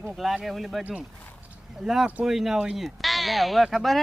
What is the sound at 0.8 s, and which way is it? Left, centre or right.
Speech, right.